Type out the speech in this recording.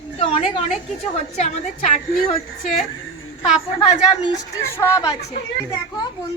তো অনেক অনেক কিছু হচ্ছে আমাদের, চাটনি হচ্ছে, পাঁপড় ভাজা, মিষ্টি সব আছে। দেখো।